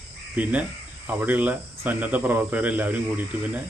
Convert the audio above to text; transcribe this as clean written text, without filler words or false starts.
പിന്നെ അവിടെയുള്ള സന്നദ്ധ പ്രവർത്തകരെല്ലാവരും കൂടിയിട്ട് പിന്നെ